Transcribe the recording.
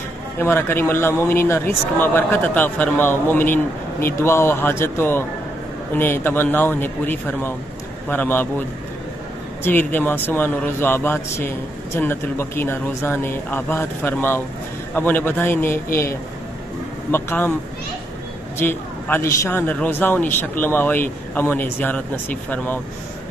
એ મારા કરીમ અલ્લાહ, મોમિનીના રિસ્કમાં બરકત અતા ફરમાઓ, મોમિનીનની દુઆઓ, હાજતો અને તમન્નાઓને પૂરી ફરમાઓ. મારા માબૂદ, જેવી રીતે માસુમાનો રોઝો આબાદ છે, જન્નતુલ બકીના રોઝાને આબાદ ફરમાઓ. અમોને બધાને એ મકામ જે આલિશાન રોઝાઓની શકલમાં હોય, અમોને ઝિયારત નસીબ ફરમાઓ.